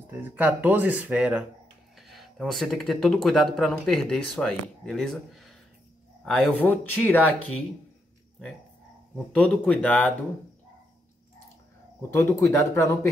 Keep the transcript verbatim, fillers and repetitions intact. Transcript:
treze, quatorze esferas. Então você tem que ter todo cuidado para não perder isso aí, beleza? Aí eu vou tirar aqui, né? Com todo cuidado, com todo cuidado para não perder.